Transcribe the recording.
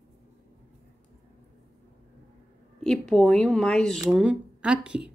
E ponho mais um aqui.